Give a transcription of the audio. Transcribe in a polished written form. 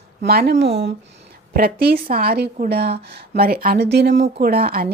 మనము ప్రతిసారి కూడా మరి అనుదినము కూడా.